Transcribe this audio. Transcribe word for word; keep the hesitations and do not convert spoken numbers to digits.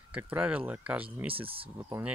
Как правило, каждый месяц выполняет.